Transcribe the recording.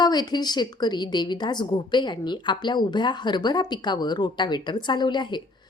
येथील शेतकरी देविदास घोपे यांनी आपल्या उभ्या हरभरा पिकावर रोटावेटर चालवले आहे.